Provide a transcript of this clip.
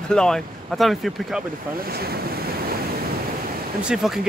The line. I don't know if you'll pick it up with the phone. Let me see if I can get.